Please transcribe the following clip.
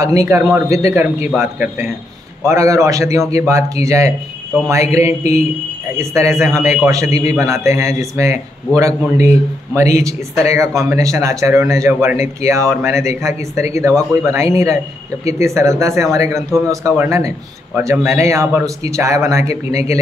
अग्निकर्म और विद्ध कर्म की बात करते हैं। और अगर औषधियों की बात की जाए तो माइग्रेन टी, इस तरह से हम एक औषधि भी बनाते हैं जिसमें गोरखमुंडी, मरीच, इस तरह का कॉम्बिनेशन आचार्यों ने जब वर्णित किया और मैंने देखा कि इस तरह की दवा कोई बना ही नहीं रहा है, जबकि इतनी सरलता से हमारे ग्रंथों में उसका वर्णन है। और जब मैंने यहाँ पर उसकी चाय बना के पीने के लिए।